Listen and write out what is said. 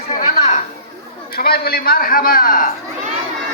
রানা। সবাই বলি মারহাবা।